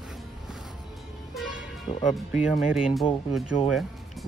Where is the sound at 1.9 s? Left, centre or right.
Centre.